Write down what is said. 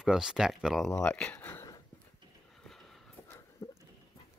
Got a stack that I like.